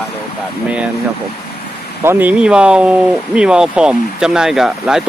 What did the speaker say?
โอกาส แม่นครับผม ตอนนี้มีว่าวพร้อมจำหน่ายก็หลาย